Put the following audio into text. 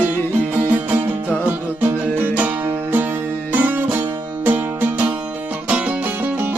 Tam tek.